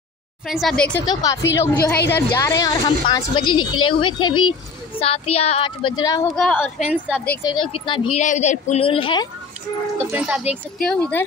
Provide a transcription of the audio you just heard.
Friends आप देख सकते हो काफ़ी लोग जो है इधर जा रहे हैं और हम 5 बजे निकले हुए थे, अभी 7 या 8 बज रहा होगा। और फ्रेंड्स आप देख सकते हो कितना भीड़ है, उधर पुल उल है। तो फ्रेंड्स आप देख सकते हो इधर।